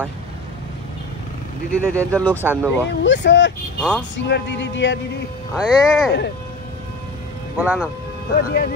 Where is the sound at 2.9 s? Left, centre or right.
Left.